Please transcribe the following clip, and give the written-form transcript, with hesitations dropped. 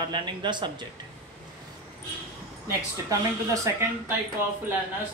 Learning the subject. Next, coming to the second type of learners,